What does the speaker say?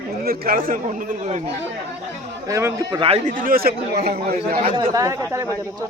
কোনদিন কারোর সঙ্গে গন্ডগোল করেনি, এমনকি রাজনীতি নিয়েও সে কোনো মাথা ঘামায়নি। আজকে।